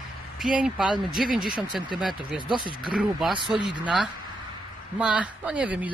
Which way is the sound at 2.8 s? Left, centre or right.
Centre.